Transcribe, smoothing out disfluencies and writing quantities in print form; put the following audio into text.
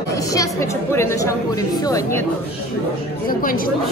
Исчез хачапури на шампуре. Все, нету. Закончилось.